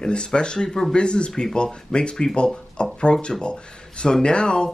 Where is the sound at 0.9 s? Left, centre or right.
Left.